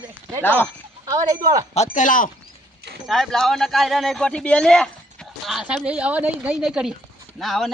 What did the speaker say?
લાવો. આવા નહીં દોડા. હત કઈ લાવો. સાહેબ, લાવો ને કાંઈ નહીં ગોઠી બે લે. આ સાહેબ, નહીં, હવે નહીં, નહીં, નહીં કરીએ. ના, હવે.